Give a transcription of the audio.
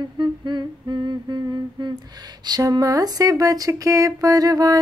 शमा से बच के परवान।